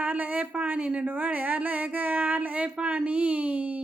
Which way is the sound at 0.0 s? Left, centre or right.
Right.